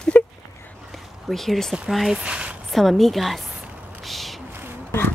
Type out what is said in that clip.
We're here to surprise some amigas. Shh.